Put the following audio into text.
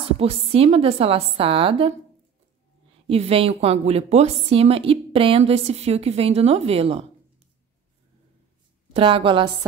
Por cima dessa laçada e venho com a agulha por cima e prendo esse fio que vem do novelo, ó. Trago a laçada.